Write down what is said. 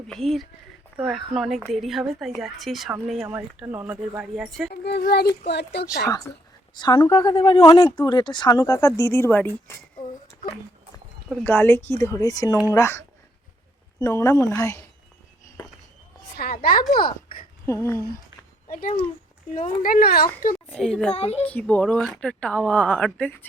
ভিড় তো এখন অনেক দেরি হবে, তাই যাচ্ছি। সামনেই আমার একটা ননদের বাড়ি আছে। বাড়ি কত কাছে? শানু কাকাদের বাড়ি অনেক দূর, এটা শানু কাকার দিদির বাড়ি। ওর গালে কি ধরেছে, নোংরা নোংরা মনে হয়। সাদা বক। হুম। ওটা নোংরা নয়, অক্টোপাস। এই দেখো কি বড় একটা টাওয়ার দেখছো।